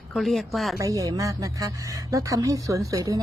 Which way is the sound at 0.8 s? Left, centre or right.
Right.